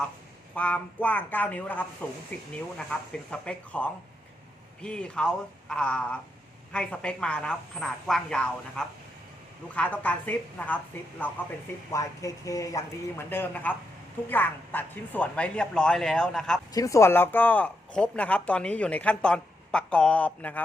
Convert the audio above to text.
ความกว้าง 9 นิ้วนะครับ สูง 10 นิ้วนะครับ เป็นสเปคของ พี่เขา ให้สเปคมานะครับ ขนาดกว้างยาวนะครับ ลูกค้าต้องการซิปนะครับซิปเราก็เป็นซิป YKK อย่างดีเหมือนเดิมนะครับ ทุกอย่างตัดชิ้นส่วนไว้เรียบร้อยแล้วนะครับ ชิ้นส่วนเราก็ครบนะครับ ตอนนี้อยู่ในขั้นตอนประกอบนะครับ